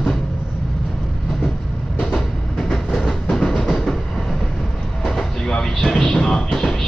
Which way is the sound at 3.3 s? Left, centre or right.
Centre.